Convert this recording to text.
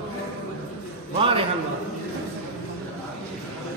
Mare hanga.